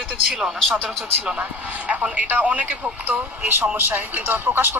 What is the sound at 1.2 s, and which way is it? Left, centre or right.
Speech, centre.